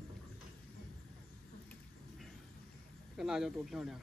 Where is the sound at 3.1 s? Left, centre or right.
Centre.